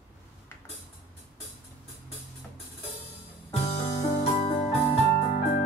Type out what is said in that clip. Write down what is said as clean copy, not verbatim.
(no speech)